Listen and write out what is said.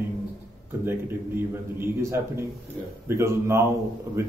Consecutively when the league is happening, because now with